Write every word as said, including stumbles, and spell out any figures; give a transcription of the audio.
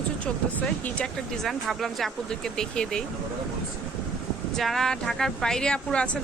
প্রচুর চলতেছে, হিট একটা ডিজাইন, ভাবলাম যে আপুদেরকে দেখিয়ে দেই। যারা ঢাকার বাইরে আপুরা আছেন।